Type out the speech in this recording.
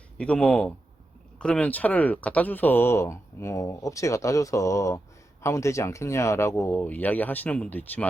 이거 뭐 그러면 차를 갖다 줘서 뭐 업체에 갖다 줘서 하면 되지 않겠냐라고 이야기 하시는 분도 있지만.